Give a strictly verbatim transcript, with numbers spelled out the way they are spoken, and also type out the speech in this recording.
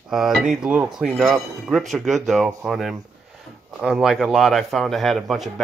Uh, need a little cleaned up. The grips are good though on him. Unlike a lot I found I had a bunch of